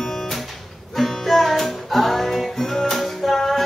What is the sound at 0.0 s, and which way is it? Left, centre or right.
Music, centre.